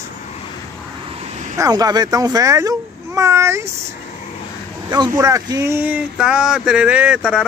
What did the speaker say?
É um gavetão velho, mas tem uns buraquinhos, tá, tererê, tarará.